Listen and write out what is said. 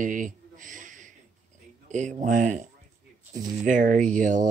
It went very yellow.